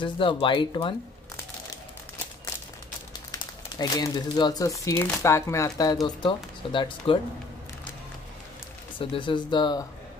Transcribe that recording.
This is the white one. Again, this is also sealed pack में आता है दोस्तों, so that's good. So this is the